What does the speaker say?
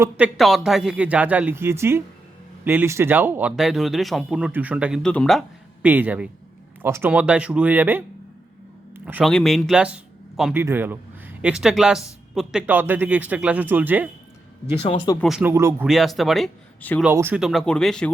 প্রত্যেকটা অধ্যায় থেকে যা যা লিখিয়েছি প্লেলিস্টে যাও, অধ্যায় ধরে ধরে সম্পূর্ণ টিউশনটা কিন্তু তোমরা পেয়ে যাবে। অষ্টম অধ্যায় শুরু হয়ে যাবে, সঙ্গে main class complete হয়ে গেল। এক্সট্রা ক্লাস প্রত্যেকটা অধ্যায় থেকে এক্সট্রা ক্লাসও চলছে। যে সমস্ত প্রশ্নগুলো ঘুরে আসতে পারে সেগুলো অবশ্যই তোমরা করবে। সেগুলো।